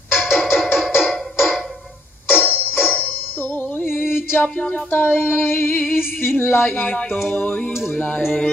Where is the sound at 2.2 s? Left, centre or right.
Left.